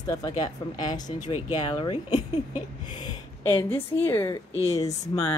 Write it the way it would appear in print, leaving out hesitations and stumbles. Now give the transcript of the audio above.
Stuff I got from Ashton Drake Gallery. And this here is my